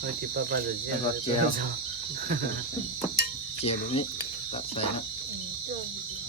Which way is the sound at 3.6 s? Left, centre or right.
Centre.